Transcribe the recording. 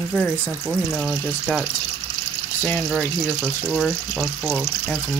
Very simple, you know, I just got sand right here for sure, and some